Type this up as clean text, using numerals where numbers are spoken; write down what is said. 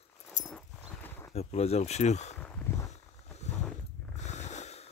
Yapılacak bir şey yok.